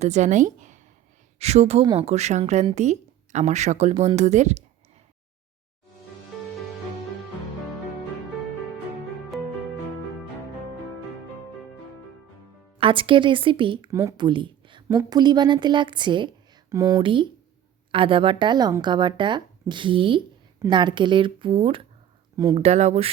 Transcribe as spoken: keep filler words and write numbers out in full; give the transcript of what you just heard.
জানাই শুভ মকর সংক্রান্তি আমার সকল বন্ধুদের। আজকের রেসিপি মুগপুলি। মুগপুলি বানাতে লাগছে মৌরি, আদা বাটা, লঙ্কা বাটা, ঘি, নারকেলের পুর, মুগ ডাল অবশ্য।